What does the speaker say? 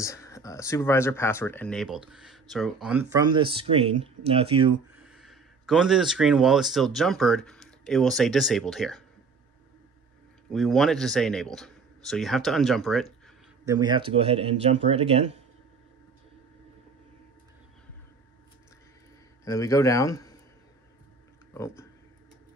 Supervisor password enabled. So on from this screen, now if you go into the screen while it's still jumpered, it will say disabled here. We want it to say enabled. So you have to unjumper it. Then we have to go ahead and jumper it again. And then we go down. Oh.